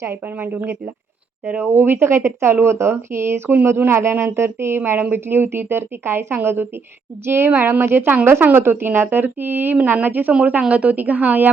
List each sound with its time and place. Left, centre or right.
0.0 s a woman's voice: right